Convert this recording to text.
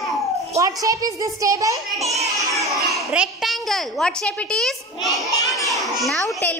What shape is this table? Rectangle. What shape it is? Rectangle. Now tell